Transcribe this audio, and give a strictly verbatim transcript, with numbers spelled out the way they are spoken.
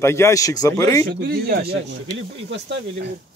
Та ящик забери. Забери ящик. Ящик. Или и поставили.